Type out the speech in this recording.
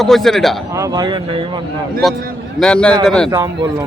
কইছেন এটা? হ্যাঁ ভাই, নেন নেন, এটা নেন। দাম বললাম।